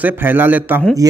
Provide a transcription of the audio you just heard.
से फैला लेता हूँ। ये।